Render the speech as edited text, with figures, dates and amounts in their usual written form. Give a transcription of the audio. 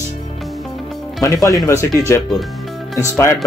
Manipal University, Jaipur, inspired by